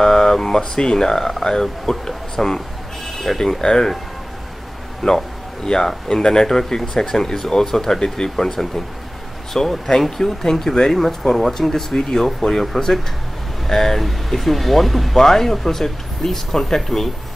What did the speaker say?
Machine, I put some getting error. No, yeah, in the networking section is also 33 point something. So thank you very much for watching this video for your project, and if you want to buy your project, please contact me.